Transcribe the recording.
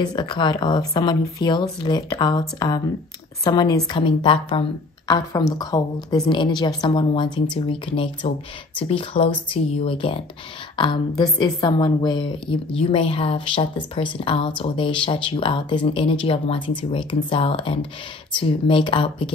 Is a card of someone who feels left out. Someone is coming back from out from the cold. There's an energy of someone wanting to reconnect or to be close to you again. This is someone where you may have shut this person out or they shut you out. There's an energy of wanting to reconcile and to make up again.